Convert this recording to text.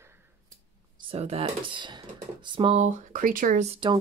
so that small creatures don't